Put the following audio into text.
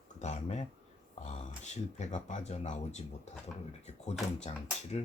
그 다음에 실패가 빠져나오지 못하도록 이렇게 고정 장치를.